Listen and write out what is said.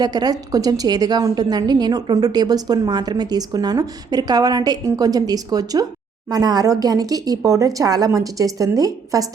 జీలకర్ర కొంచెం చేదుగా ఉంటుందండి. నేను 2 టేబుల్ స్పూన్ మాత్రమే తీసుకున్నాను. మీరు కావాలంటే ఇంకొంచెం తీసుకోవచ్చు. మన ఆరోగ్యానికి ఈ పౌడర్ చాలా మంచి చేస్తుంది. ఫస్ట్.